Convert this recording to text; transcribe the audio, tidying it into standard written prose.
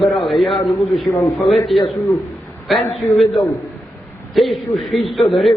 Збирали. Я не буду ще вам хвалити, я свою пенсію видав 1600 гривень.